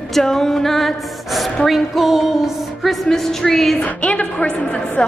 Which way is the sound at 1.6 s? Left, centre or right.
Centre.